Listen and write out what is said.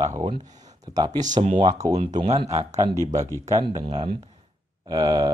Tahun, tetapi semua keuntungan akan dibagikan dengan